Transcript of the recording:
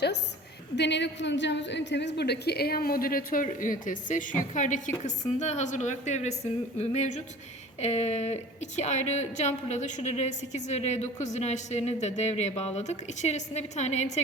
Deneyde kullanacağımız ünitemiz buradaki AM modülatör ünitesi. Şu yukarıdaki kısımda hazır olarak devresi mevcut. İki ayrı jumper'la da şurada R8 ve R9 dirençlerini de devreye bağladık. İçerisinde bir tane entegre